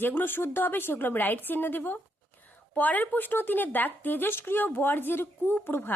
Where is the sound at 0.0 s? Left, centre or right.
Left.